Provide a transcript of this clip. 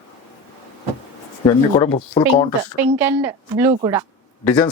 ఇవన్నీ కూడా full contrast. Pink and blue కూడా. డిజైన్స్.